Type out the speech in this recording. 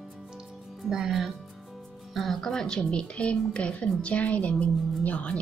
Và các bạn chuẩn bị thêm cái phần chai để mình nhỏ.